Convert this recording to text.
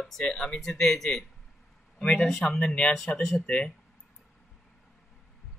হচ্ছে আমি যদি এই যে আমি এটার সামনে নেয়ার সাথে সাথে।